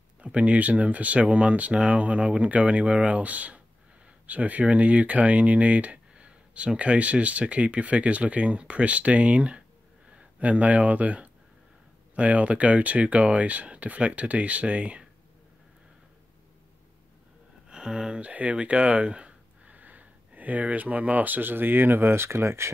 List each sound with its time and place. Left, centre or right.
0.2 s speech: right
17.6 s speech: centre; by 22.7 s right